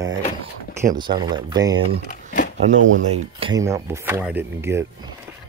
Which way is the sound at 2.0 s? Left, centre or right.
Left.